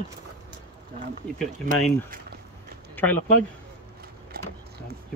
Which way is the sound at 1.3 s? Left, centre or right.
Centre.